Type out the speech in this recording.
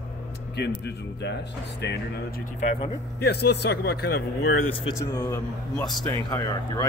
Again, the digital dash is standard on the GT500. Yeah, so let's talk about kind of where this fits into the Mustang hierarchy, right?